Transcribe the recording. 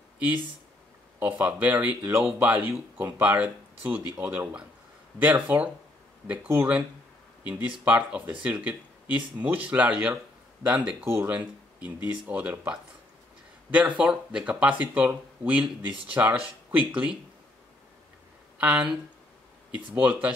is of a very low value compared to the other one. Therefore, the current in this part of the circuit is much larger than the current in this other part. Therefore, the capacitor will discharge quickly and its voltage